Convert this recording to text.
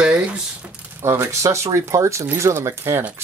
Bags of accessory parts, and these are the mechanics.